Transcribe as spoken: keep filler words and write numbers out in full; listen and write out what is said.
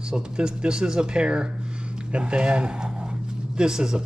So this, this is a pair, and then this is a